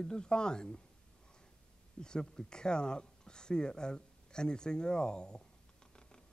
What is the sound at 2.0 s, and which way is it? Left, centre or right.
Speech, centre.